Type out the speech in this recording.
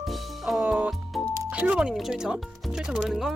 헬로버니님 출처 모르는 거.